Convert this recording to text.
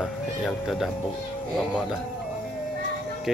Yang kita dah book lama dah.